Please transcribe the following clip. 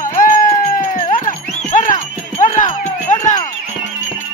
ஏய், ஓடுறா, ஓடுறா, ஓடுறா, ஓடுறா.